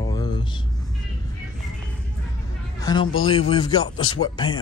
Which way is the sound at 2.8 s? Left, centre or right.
Centre.